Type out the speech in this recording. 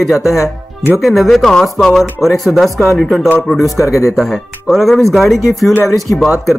जाता है, जो कि 90 का हॉर्स पावर और 110 का Newton torque produce करके देता है। और अगर हम इस गाड़ी की फ्यूल एवरेज की बात करते